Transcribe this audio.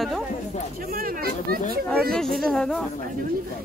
هاد les gilets هادو.